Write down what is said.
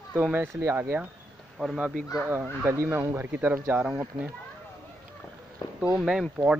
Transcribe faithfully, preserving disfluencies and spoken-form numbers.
तो मैं इसलिए आ गया और मैं अभी गली में हूँ, घर की तरफ जा रहा हूँ अपने। तो मैं इम्पोर्टेंट।